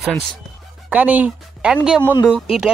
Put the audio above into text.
Friends. కానీ end game ముందు ఈ